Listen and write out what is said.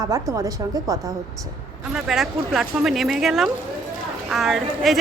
আবার তোমাদের সঙ্গে কথা হচ্ছে। আমরা ব্যারাকপুর প্ল্যাটফর্মে নেমে গেলাম। আর এই যে।